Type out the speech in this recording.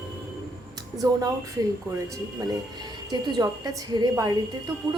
Zone out feel করেছি। মানে যেহেতু জবটা ছেড়ে বাড়িতে তো পুরো।